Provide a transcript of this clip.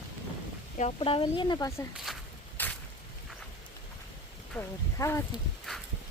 એ અપડાવે લઈએ ને પાછા તો ખાવાથી.